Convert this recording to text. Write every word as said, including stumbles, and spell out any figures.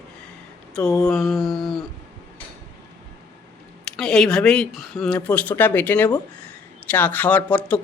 তো এইভাবেই পোস্তটা বেটে নেব। চা খাওয়ার পর তো।